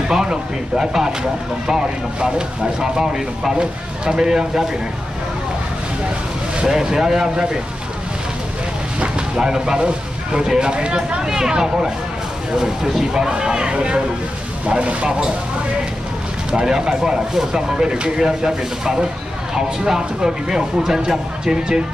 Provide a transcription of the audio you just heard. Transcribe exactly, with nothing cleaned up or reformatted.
一包两片就爱百二啊，两包二两百咯，来三包二两百咯，啥物样虾饼的？谁谁要样虾饼？来两百咯，就一个人的两百块来，对，这四包两百，你考虑，来两百块来，来两百块来，阁有啥物买就叫样虾饼两百咯，好吃啊！这个里面有附蘸酱，煎一煎。